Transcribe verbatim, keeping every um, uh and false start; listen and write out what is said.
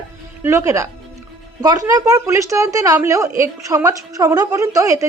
লোকেরা। ঘটনার পর পুলিশ তদন্তে নামলেও এক সংবাদ সংগ্রহ পর্যন্ত এতে।